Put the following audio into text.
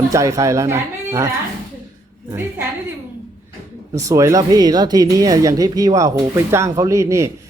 นใจใครแล้วนะ แขนไม่ดี ฮะ นะ นี่แขนไม่ดี มันสวยแล้วพี่แล้วทีนี้อย่างที่พี่ว่าโหไปจ้างเขารีดนี่